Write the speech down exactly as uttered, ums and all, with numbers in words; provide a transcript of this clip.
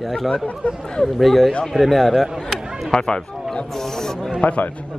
Jeg er klar. Det blir gøy. Premiere. High five. High five.